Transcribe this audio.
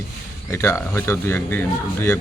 এটা হয়তো দুই একদিন, দুই এক।